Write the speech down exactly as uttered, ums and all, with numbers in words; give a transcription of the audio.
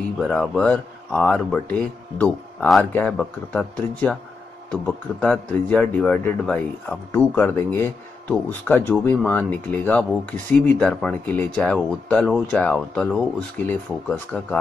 बराबर आर बटे दो। आर क्या है? वक्रता त्रिज्या। तो वक्रता त्रिज्या डिवाइडेड बाई अब टू कर देंगे तो उसका जो भी मान निकलेगा वो किसी भी दर्पण के लिए, चाहे वो उत्तल हो चाहे अवतल हो, उसके लिए फोकस का।